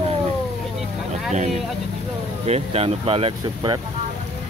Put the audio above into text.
Nah, ini. Ini. Oke, jangan lupa like, subscribe.